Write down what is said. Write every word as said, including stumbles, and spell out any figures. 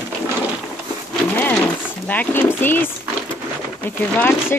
Yes, vacuums these. If your boxer.